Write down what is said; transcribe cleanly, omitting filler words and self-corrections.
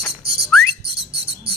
(no speech)